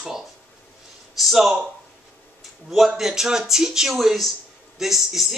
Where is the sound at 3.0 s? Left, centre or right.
Centre.